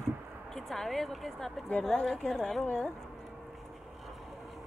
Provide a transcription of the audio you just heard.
¿Quién sabe? Es lo que está pensando. ¿Verdad? Qué raro, ¿verdad?